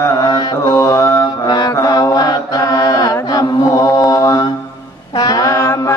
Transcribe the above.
โต ภะคะวะตา ธัมโม ธัมม